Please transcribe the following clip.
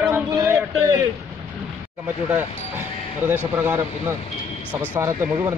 കമ്മിറ്റിയുടെ നിർദ്ദേശപ്രകാരം ഇന്ന് സംസ്ഥാനത്ത് മുഴുവൻ.